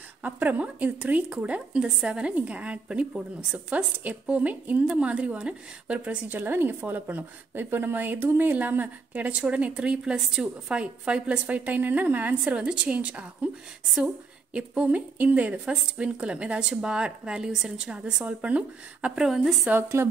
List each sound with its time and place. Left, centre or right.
0.2 s a woman's voice: right
19.2 s a woman's voice: centre
19.7 s speech: right